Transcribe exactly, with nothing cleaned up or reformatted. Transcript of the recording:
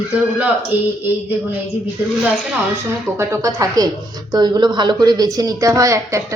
ভিতরগুলো এই এই দেখুন, এই যে ভিতরগুলো আছে না, অনেক সময় পোকা টোকা থাকে, তো ওইগুলো ভালো করে বেছে নিতে হয় একটা একটা।